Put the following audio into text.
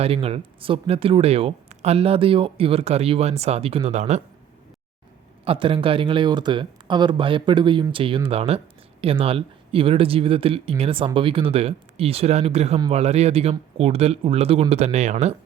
കാര്യങ്ങൾ സ്വപ്നത്തിലൂടെയോ അല്ലാതെയോ ഇവർക്കറിയുവാൻ സാധിക്കുന്നതാണ്. അത്തരം കാര്യങ്ങളെ ഓർത്ത് അവർ ഭയപ്പെടുകയും ചെയ്യുന്നതാണ്. എന്നാൽ ഇവരുടെ ജീവിതത്തിൽ ഇങ്ങനെ സംഭവിക്കുന്നത് ഈശ്വരാനുഗ്രഹം വളരെയധികം കൂടുതൽ ഉള്ളതുകൊണ്ട് തന്നെയാണ്.